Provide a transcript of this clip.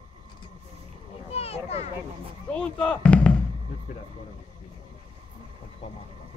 Suunta! Nyt pidät korvit kiinni. Pamahtaa.